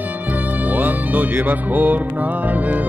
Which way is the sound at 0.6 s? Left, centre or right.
Right.